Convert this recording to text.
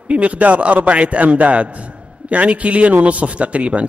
بمقدار 4 أمداد، يعني 2.5 كيلو تقريبا.